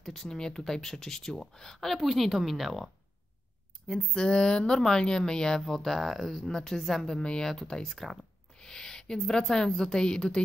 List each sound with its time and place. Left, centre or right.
0.0 s speech: centre
3.8 s speech: centre
5.6 s speech: centre
7.2 s speech: left
7.8 s speech: centre
8.5 s a sound: centre
9.3 s speech: centre